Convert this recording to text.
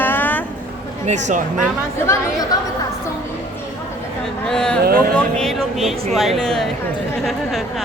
ในสอน มามา หรือว่าหนูจะต้องไปตัดทรงนี้จริงๆเขาถึงจะจำได้ เออลูกนี้ลูกนี้สวยเลยค่ะ